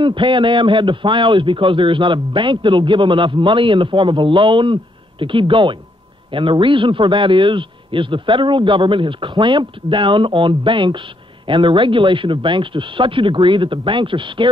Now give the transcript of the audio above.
Pan Am had to file is because there is not a bank that'll give them enough money in the form of a loan to keep going. And the reason for that is the federal government has clamped down on banks and the regulation of banks to such a degree that the banks are scared.